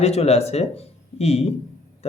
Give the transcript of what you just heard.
চলে আসে ই।